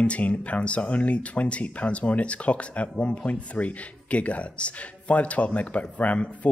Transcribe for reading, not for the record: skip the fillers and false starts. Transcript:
£19, so only £20 more, and it's clocked at 1.3 gigahertz. 512 megabyte of RAM, 4